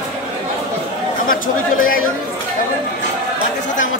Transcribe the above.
আমার ছবি চলে যায় যদি, তখন বাঘের সাথে আমার।